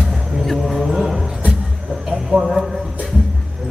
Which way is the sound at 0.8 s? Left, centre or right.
Centre.